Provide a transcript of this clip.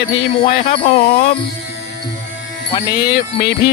ทีมวยครับผม วันนี้มีพี่